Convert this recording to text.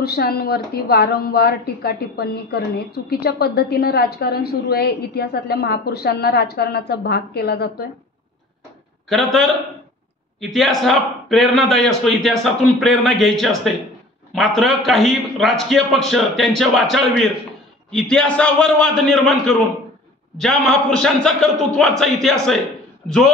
महापुरुषांवरती वारंवार टीका टिप्पणी करणे, चुकीच्या पद्धतीनं राजकारण सुरू आहे. इतिहासातल्या महापुरुषांना राजकारणाचा भाग केला जातोय. खरं तर इतिहास हा प्रेरणादायी असतो, इतिहासातून प्रेरणा घ्यायची असते. मात्र काही राजकीय पक्ष, त्यांचे वाचाळवीर इतिहासावर वाद निर्माण करून ज्या महापुरुषांचा कर्तृत्वाचा इतिहास आहे, जो